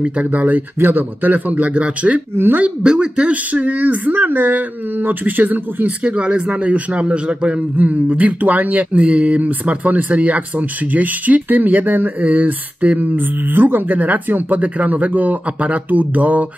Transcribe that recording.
I tak dalej. Wiadomo, telefon dla graczy. No i były też znane, oczywiście z rynku chińskiego, ale znane już nam, że tak powiem, wirtualnie smartfony serii Axon 30, w tym jeden z drugą generacją podekranowego aparatu do